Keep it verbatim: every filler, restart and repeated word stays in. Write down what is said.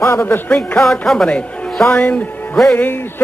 Part of the streetcar company. Signed, Grady.